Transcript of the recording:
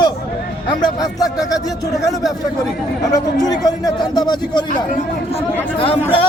আমরা 5 লাখ টাকা দিয়ে ছোটখাটো ব্যবসা করি, আমরা তো চুরি করি না, চান্দাবাজি করি না। আমরা।